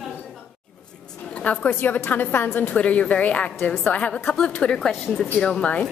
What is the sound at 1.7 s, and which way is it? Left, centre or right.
Speech, left.